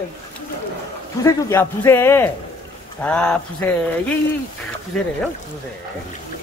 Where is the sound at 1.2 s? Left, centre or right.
Centre.